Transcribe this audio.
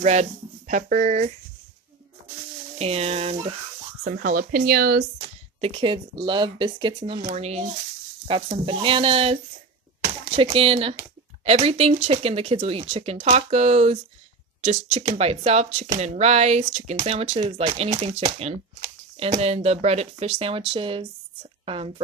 Red pepper and some jalapenos. The kids love biscuits in the morning. Got some bananas, chicken, everything chicken. The kids will eat chicken tacos, just chicken by itself, chicken and rice, chicken sandwiches, like anything chicken. And then the breaded fish sandwiches for